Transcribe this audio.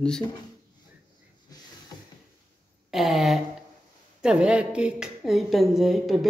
Daar werk ik en ik ben.